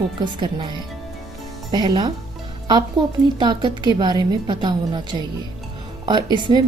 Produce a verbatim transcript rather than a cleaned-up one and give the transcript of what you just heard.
Focus करना है। पहला, आपको अपनी ताकत के बारे में पता होना चाहिए और इसमें।